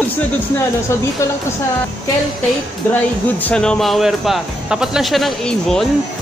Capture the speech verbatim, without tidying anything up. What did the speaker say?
Goods na goods na, no? So dito lang to sa Kel Tape Dry Goods, ano, mga werpa. Tapat lang siya ng Avon.